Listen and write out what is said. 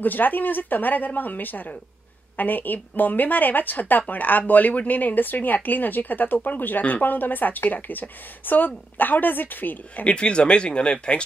Gujarati music તમારા ઘરમાં હંમેશા રહ્યું અને એ બોમ્બેમાં રહેવા છતાં પણ આ બોલિવૂડની ને ઇન્ડસ્ટ્રીની આટલી નજીક હતા તો પણ ગુજરાતી પણ તમે સાચવી રાખ્યું છે. So how does it feel? It feels amazing અને thanks.